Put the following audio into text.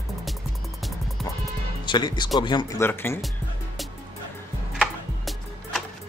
वाह, चलिए इसको अभी हम इधर रखेंगे।